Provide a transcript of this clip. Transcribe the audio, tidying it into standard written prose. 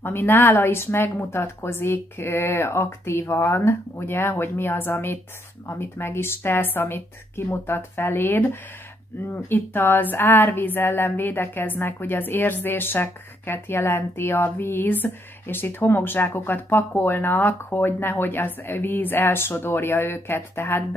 Ami nála is megmutatkozik aktívan, ugye, hogy mi az, amit meg is tesz, amit kimutat feléd. Itt az árvíz ellen védekeznek, hogy az érzéseket jelenti a víz, és itt homokzsákokat pakolnak, hogy nehogy az víz elsodorja őket, tehát.